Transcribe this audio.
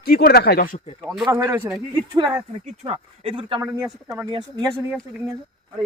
কি করে দেখায় দর্শককে? অন্ধকার হয়ে রয়েছে নাকি? কিচ্ছু দেখা যাচ্ছে না, কিচ্ছু না। এদিকে ক্যামেরা নিয়ে আসো, ক্যামেরা নিয়ে আসো, নিয়ে আসো, নিয়ে আসো, এদিকে নিয়ে আসো। আরে।